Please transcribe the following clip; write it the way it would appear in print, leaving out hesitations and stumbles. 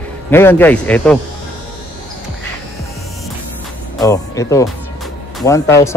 Ngayon guys, eto. Oh, ito. 1,000.